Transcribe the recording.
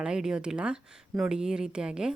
ಹಿಡಿಯೋದಿಲ್ಲ. ನೋಡಿ, ಈ ರೀತಿಯಾಗಿ.